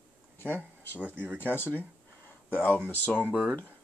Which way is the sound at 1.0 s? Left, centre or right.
Right.